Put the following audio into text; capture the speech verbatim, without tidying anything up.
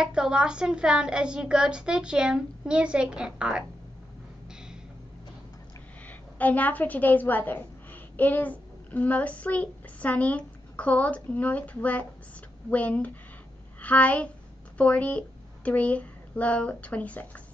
Check the lost and found as you go to the gym, music, and art. And now for today's weather. It is mostly sunny, cold northwest wind, high forty-three, low twenty-six.